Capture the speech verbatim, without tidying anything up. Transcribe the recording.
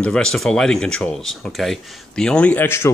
The rest are for lighting controls, okay? The only extra